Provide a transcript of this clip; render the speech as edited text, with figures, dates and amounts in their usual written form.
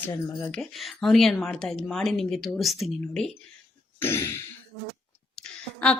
ನನ್ನ ಮಗಗೆ. ಅವನಿಗೆ ನಾನು ಮಾಡ್ತಾಯಿದ್ದೀನಿ, ಮಾಡಿ ನಿಮಗೆ ತೋರಿಸ್ತೀನಿ ನೋಡಿ. ಆ.